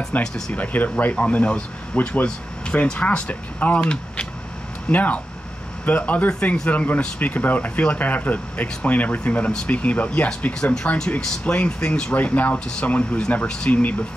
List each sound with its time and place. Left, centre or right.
0.1 s speech: left
2.2 s speech: left
4.9 s speech: left
10.6 s speech: centre
12.1 s speech: left